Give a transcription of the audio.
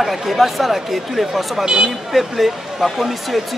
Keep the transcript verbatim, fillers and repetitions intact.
Ke basala ke tous les façons bamemi peuple, bakomisi eti.